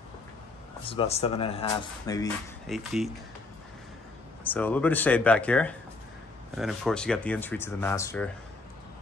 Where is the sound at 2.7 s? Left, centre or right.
Centre.